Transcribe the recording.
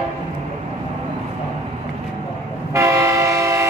(no speech)